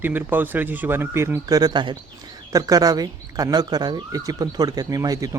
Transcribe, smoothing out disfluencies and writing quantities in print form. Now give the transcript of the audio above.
कोथिंबीर पावसाळ्याच्या हिशोबाने पेरणी करत आहेत, तर करावे का न करावे याची पण थोडक्यात मी माहिती.